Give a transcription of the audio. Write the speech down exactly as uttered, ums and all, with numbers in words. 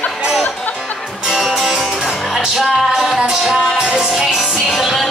I try and I try, I just can't seem to let.